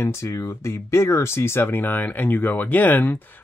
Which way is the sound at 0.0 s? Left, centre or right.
Left.